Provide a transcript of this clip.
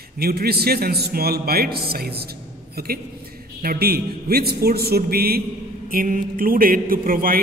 Nutritious and small bite sized. Okay. Now D, which food should be included to provide